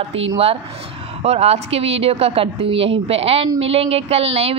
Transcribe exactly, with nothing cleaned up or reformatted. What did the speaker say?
तीन बार। और आज के वीडियो का करती हूँ यहीं पे एंड, मिलेंगे कल नए।